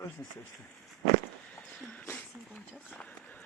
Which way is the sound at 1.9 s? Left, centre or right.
Left.